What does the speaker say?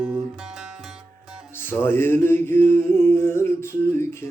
Sayılı günler tükenir.